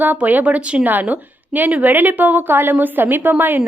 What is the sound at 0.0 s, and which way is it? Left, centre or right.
Speech, right.